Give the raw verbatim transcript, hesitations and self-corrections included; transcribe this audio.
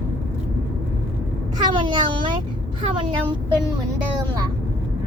ถ้ามันยังไม่ ถ้ามันยังเป็นเหมือนเดิมล่ะ